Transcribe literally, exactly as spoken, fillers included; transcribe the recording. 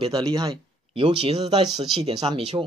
别的厉害，尤其是在十七点三米处。